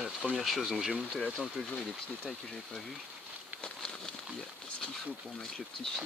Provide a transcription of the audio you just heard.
La première chose, donc j'ai monté la tente l'autre jour, il y a des petits détails que j'avais pas vus. Il y a ce qu'il faut pour mettre le petit fil.